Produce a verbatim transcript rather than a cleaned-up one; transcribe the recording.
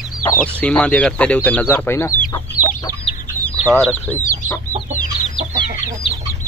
और सीमा दी अगर तेरे उत्ते नजर पई ना खा रख सही।